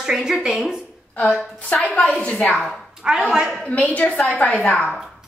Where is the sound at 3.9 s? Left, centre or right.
Left.